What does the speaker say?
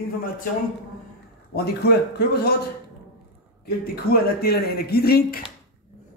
Information, wenn die Kuh gekälbert hat, kriegt die Kuh natürlich einen Energiedrink.